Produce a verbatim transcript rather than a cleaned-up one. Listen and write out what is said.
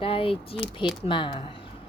ได้จี้เพชรมา